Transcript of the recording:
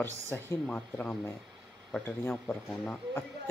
और सही मात्रा में पटरियों पर होना।